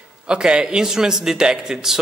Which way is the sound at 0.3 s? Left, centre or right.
Centre.